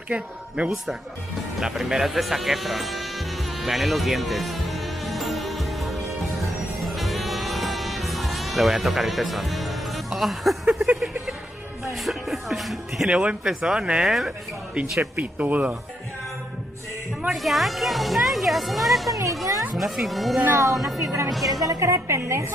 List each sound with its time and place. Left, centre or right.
0.1 s speech: right
1.6 s speech: centre
3.6 s music: centre
10.7 s a sound: centre
12.0 s speech: centre
13.1 s speech: centre
15.1 s speech: right
17.3 s speech: centre
20.5 s a woman's voice: right
21.3 s speech: centre
21.6 s a woman's voice: right